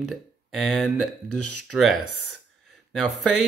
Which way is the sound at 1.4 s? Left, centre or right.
Left.